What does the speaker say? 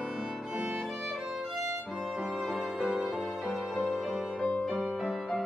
(no speech)